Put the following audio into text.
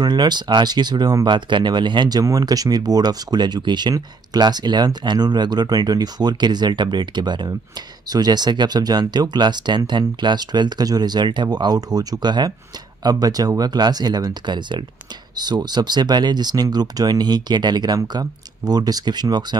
Students, आज की इस वीडियो में हम बात करने वाले हैं Jammu and Kashmir Board of School Education class 11th annual regular 2024 के रिजल्ट अपडेट के बारे में। जैसा कि आप सब जानते हो, class 10th and class 12th का जो रिजल्ट है वो आउट हो चुका है। अब बचा हुआ है क्लास 11th का रिजल्ट। सबसे पहले जिसने ग्रुप ज्वाइन नहीं किया टेलीग्राम का, वो डिस्क्रिप्शन बॉक्स में।